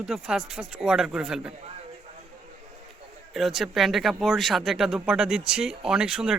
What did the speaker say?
First first order করে ফেলবেন। এটা হচ্ছে প্যান্টের কাপড়, সাথে একটা দোপাট্টা দিচ্ছি, অনেক সুন্দর।